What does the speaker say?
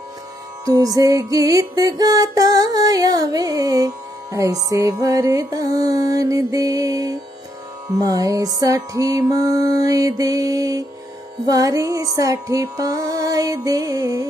तुझे गीत गाता यावे ऐसे वरदान दे. मायेसाठी माय दे, वारीसाठी पाय दे.